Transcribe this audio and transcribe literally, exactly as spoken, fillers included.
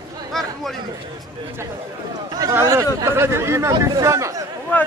الله يرحم والديك. الدخلة ديال الامام ديال الجامع.